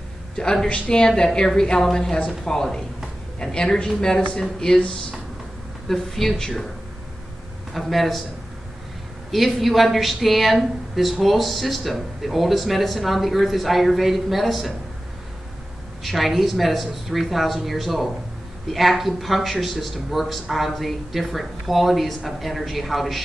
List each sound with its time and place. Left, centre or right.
0.4 s a woman's voice: centre
4.2 s a woman's voice: left
5.9 s a man's voice: centre
7.7 s a man's voice: centre
9.3 s a man's voice: centre
16.0 s a man's voice: centre